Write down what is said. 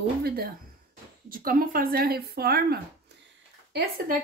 Dúvida de como fazer a reforma? Esse daqui.